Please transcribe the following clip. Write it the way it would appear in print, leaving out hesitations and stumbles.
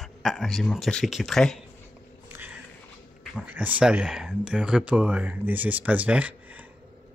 Ah, j'ai mon café qui est prêt. Donc, la salle de repos des espaces verts.